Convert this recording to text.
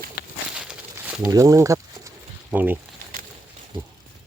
เหลืองหนึงครับ มองนี้